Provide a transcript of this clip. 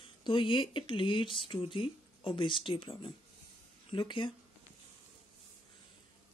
तो ये it leads to the obesity problem. Look here.